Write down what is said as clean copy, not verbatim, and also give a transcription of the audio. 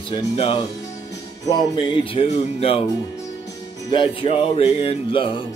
It's enough for me to know that you're in love.